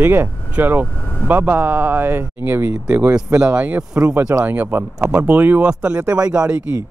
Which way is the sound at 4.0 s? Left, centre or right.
Right.